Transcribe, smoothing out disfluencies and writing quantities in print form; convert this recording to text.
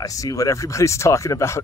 I see what everybody's talking about.